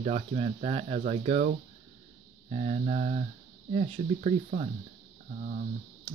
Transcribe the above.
Document that as I go, and yeah, it should be pretty fun.